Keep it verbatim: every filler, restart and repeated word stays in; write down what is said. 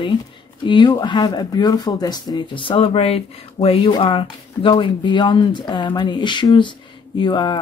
You have a beautiful destiny to celebrate where you are going beyond uh, money issues. You are.